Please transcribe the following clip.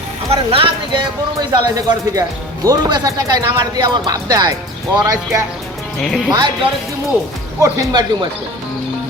আমার না দিকে গরু বেচা চালাইছে ঘর থেকে, গরু বেচার টাকায় না আমার দিয়ে আমার ভাব দেয়। ওর আজকে মায়ের ঘরে দিমু, কঠিন বার দিমু আজকে।